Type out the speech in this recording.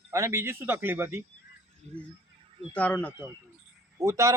અને બીજી શું તકલીફ હતી? ઉતારો નતો આવતો. ઉતારો.